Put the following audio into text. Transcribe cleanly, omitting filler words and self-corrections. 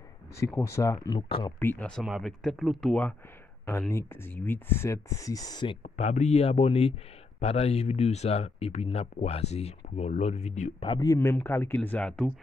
Se konsa nou kanpe ansanm avèk tèt loto a, annik 8 7 6 5. Pa bliye abòne, pataje videyo sa, epi n ap kwaze pou yon lòt videyo. Pa bliye menm kalkil sa tou.